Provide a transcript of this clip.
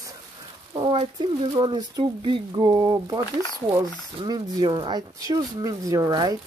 Oh, I think this one is too big, oh, but this was medium. I choose medium, right?